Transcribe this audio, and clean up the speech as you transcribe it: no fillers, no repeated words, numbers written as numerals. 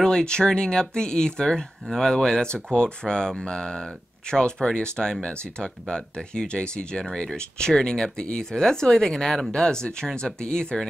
Literally churning up the ether. And by the way, that's a quote from Charles Proteus Steinmetz. He talked about the huge AC generators churning up the ether. That's the only thing an atom does, it churns up the ether. And